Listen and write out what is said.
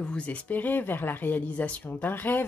Vous espérez, vers la réalisation d'un rêve.